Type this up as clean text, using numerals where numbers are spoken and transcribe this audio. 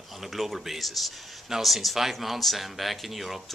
on a global basis. Now, since 5 months, I'm back in Europe.